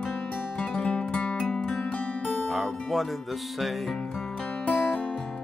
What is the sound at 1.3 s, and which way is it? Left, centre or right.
Music, centre.